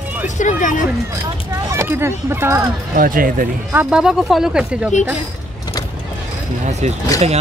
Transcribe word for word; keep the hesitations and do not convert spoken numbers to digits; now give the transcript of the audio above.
किस तरफ जाना है? किधर बता। आ जाए इधर ही। आप बाबा को फॉलो करते जाओ बेटा। यहाँ से बेटा, यहाँ।